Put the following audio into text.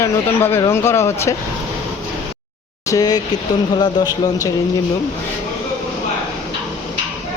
নতুনভাবে রং করা হচ্ছে। কীর্তনখোলা 10 লঞ্চের ইঞ্জিন রুম।